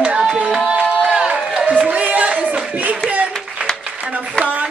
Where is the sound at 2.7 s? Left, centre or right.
Right.